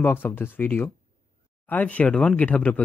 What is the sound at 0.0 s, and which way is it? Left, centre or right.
Speech, left.